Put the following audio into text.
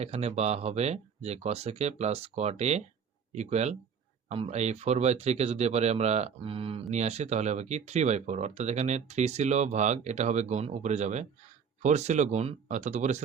এখানে বা হবে যে cosec A plus cot A equal, আমরা এই 4/3কে যদি এবারে আমরা নিয়ে আসি, তাহলে হবে কি 3/4। অর্থাৎ এখানে থ্রি ছিল ভাগ, এটা হবে গুণ, উপরে যাবে। ফোর ছিল গুণ, অর্থাৎ উপরে।